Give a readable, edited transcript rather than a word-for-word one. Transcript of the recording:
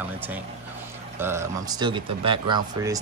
Tank. I'm still get the background for this.